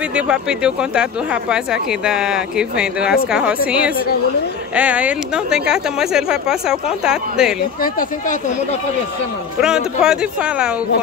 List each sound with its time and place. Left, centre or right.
0.1 s speech: centre
7.8 s speech: left
9.6 s speech: centre